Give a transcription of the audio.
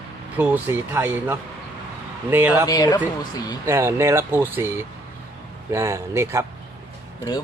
พลูสีไทยเนาะ เนร เนรภูสี เนรภูสี นี่ครับ หรือ